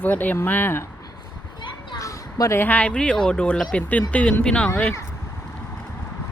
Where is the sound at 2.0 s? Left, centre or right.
Left.